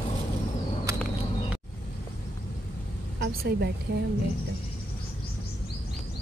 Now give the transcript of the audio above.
अब सही बैठे हैं हम लोग।